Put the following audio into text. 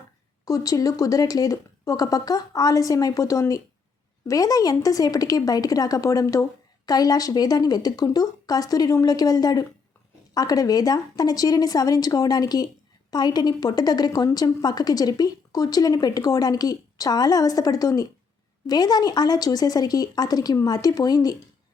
కుచ్చిళ్ళు కుదరట్లేదు. ఒక పక్క ఆలస్యమైపోతోంది. వేద ఎంతసేపటికి బయటికి రాకపోవడంతో కైలాష్ వేదాన్ని వెతుక్కుంటూ కస్తూరి రూమ్లోకి వెళ్తాడు. అక్కడ వేద తన చీరని సవరించుకోవడానికి, పైటని పొట్ట దగ్గర కొంచెం పక్కకి జరిపి కుచ్చులని పెట్టుకోవడానికి చాలా అవస్థపడుతోంది. వేదాన్ని అలా చూసేసరికి అతనికి మతిపోయింది.